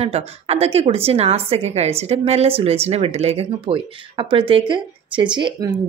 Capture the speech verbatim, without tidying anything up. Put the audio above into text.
കേട്ടോ. അതൊക്കെ കുടിച്ച് നാസ്തയൊക്കെ കഴിച്ചിട്ട് മെല്ലെ സുലേച്ചിന്റെ വീട്ടിലേക്ക് അങ്ങ് പോയി. അപ്പോഴത്തേക്ക് ചേച്ചി.